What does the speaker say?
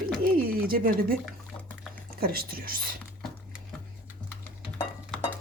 İyice böyle bir karıştırıyoruz.